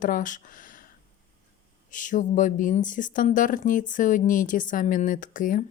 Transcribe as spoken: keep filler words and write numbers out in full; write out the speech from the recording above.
Що в бабінці стандартній, це одні й ті самі нитки.